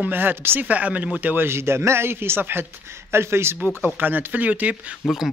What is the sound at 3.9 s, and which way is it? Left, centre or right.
Speech, right.